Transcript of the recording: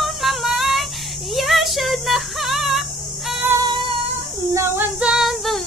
My mind, you should know. Now I'm done.